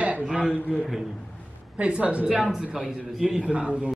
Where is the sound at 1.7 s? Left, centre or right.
Right.